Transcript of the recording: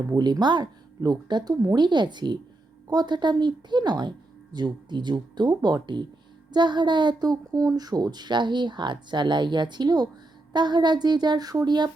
বলে মার, লোকটা তো মরে গেছে। কথাটা মিথ্যে নয়, যুক্তিযুক্তও বটে। যাহারা এতক্ষণ সোৎসাহে হাত চালাইয়াছিল, তাহারা যে যার সরিয়া।